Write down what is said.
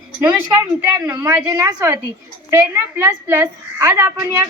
नमस्कार मित्रांनो, माझे नाव स्वाती, प्रेरणा प्लस प्लस. आज आपण या.